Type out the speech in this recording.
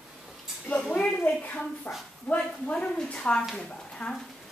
But where do they come from? What are we talking about, huh?